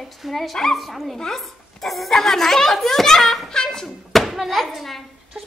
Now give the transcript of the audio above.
Tut mir leid, ich kann das nicht annehmen. Was? Das ist aber mein Computer. Handschuh. Tut mir leid. Nein. Tut